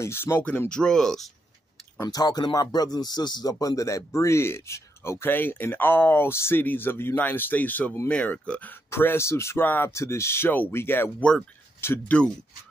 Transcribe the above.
Smoking them drugs. I'm talking to my brothers and sisters up under that bridge, okay? In all cities of the United States of America. Press subscribe to this show. We got work to do.